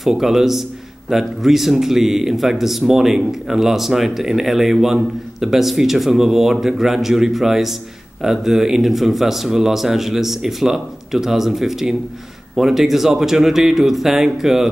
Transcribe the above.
Four Colors, that recently, in fact this morning and last night in LA, won the Best Feature Film Award, Grand Jury Prize at the Indian Film Festival, Los Angeles, IFFLA 2015. I want to take this opportunity to thank